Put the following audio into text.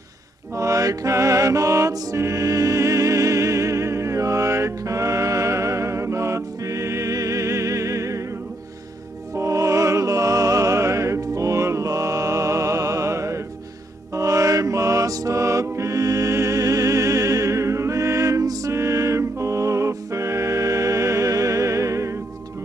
I cannot see, I cannot feel. For light, for life, I must appeal in simple faith.